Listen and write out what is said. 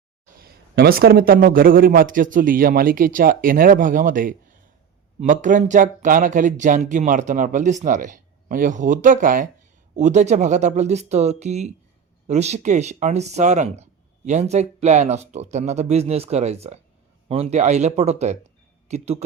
नमस्कार मित्रांनो, घरोघरी मातीच्या चुली या मालिकेच्या येणाऱ्या भागामध्ये मकरंदच्या कानाखाली जानकी मारताना आपल्याला दिसणार आहे. म्हणजे होतं काय, उद्याच्या भागात आपल्याला दिसतं की ऋषिकेश आणि सारंग यांचा एक प्लॅन असतो. त्यांना आता बिझनेस करायचा आहे, म्हणून ते आईला पटवत आहेत की तू.